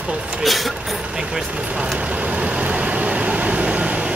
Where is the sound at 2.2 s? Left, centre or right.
Right.